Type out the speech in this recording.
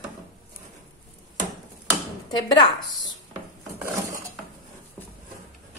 Antebraço.